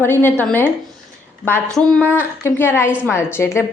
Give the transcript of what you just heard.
ભરીને તમે બાથરૂમમાં, કેમ કે આ રાઈસ માલ્ટ છે એટલે.